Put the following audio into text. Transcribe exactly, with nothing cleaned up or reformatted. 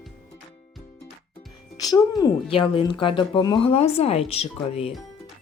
Чому ялинка допомогла зайчикові?